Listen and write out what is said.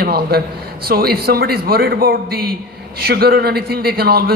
And all that. So if somebody is worried about the sugar or anything, they can always.